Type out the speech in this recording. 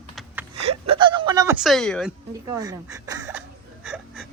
Natanong ko naman sa'yo yun. Hindi ko alam.